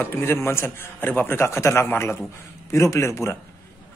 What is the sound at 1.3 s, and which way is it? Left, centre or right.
A man's voice, left.